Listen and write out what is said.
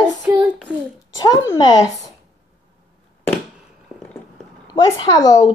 Thomas. Where's Harold?